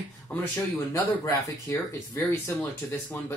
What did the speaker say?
I'm going to show you another graphic here. It's very similar to this one, but